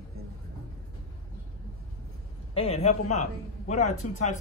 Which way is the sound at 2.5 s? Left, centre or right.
Left.